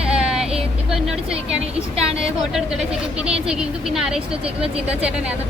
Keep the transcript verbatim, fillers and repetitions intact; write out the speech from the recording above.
ഇപ്പൊ എന്നോട് ചോദിക്കുകയാണെങ്കിൽ ഇഷ്ടമാണ്, ഫോട്ടോ എടുക്കട്ടെ ചോദിക്കും. പിന്നെ ഞാൻ ചോദിക്കും, എനിക്ക് പിന്നെ ആരെ ഇഷ്ടം ചോദിക്കുമ്പോൾ ജിന്റോ ചേട്ടനെയാണ്.